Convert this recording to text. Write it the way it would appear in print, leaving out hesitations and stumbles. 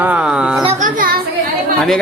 हा. आणि.